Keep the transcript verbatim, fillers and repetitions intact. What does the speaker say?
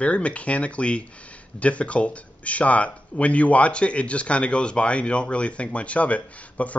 Very mechanically difficult shot. When you watch it, it just kind of goes by and you don't really think much of it. But for